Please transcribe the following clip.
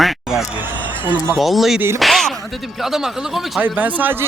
Var diyor. Oğlum bak. Vallahi değilim. Sana dedim ki adam akıllı komik. Hayır, ben sadece